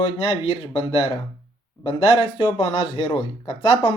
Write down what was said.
Дня, вірш Бандера. Бандера Стьопа наш герой. Кацапам.